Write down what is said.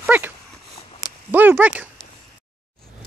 Break. Blue, break.